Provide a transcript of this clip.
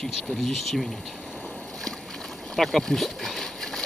40 minut. Taka pustka.